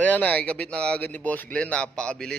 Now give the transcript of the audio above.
Ayan na, ikabit na kagad ni Boss Glenn, napakabilis.